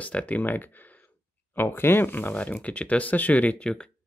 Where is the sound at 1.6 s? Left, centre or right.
Left.